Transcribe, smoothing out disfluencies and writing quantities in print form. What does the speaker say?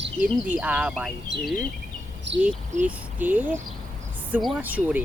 In die Arbeit หรือ Ich gehe zur Schule.